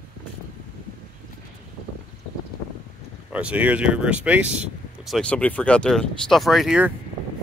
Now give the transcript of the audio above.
All right, so here's your rear space. Looks like somebody forgot their stuff right here.